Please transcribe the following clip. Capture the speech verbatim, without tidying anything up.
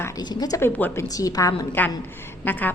ดิฉันก็จะไปบวชเป็นชีพราหมณ์เหมือนกันนะคะ